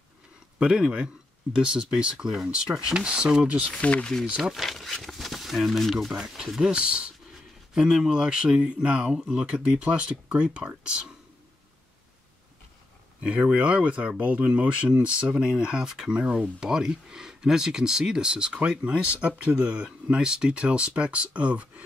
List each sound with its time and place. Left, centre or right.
0.6 s speech: centre
3.8 s speech: left
4.4 s speech: centre
6.2 s speech: centre
13.2 s speech: right; by 16.2 s centre
16.2 s speech: right